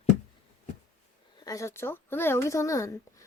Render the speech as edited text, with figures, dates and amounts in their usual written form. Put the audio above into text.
아셨죠? 근데 여기서는